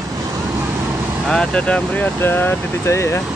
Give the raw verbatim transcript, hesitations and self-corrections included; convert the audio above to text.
Ada Damri, ada Didi Jaya ya.